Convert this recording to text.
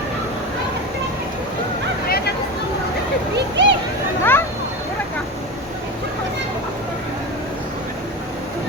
Ha?